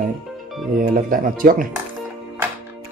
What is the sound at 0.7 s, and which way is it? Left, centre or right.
Speech, right.